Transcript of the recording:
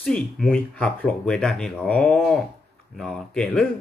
စံၣ်မှံဟးဖျိးဝဲဒၣ်န့ၣ်လီၤ. ကဲလၢ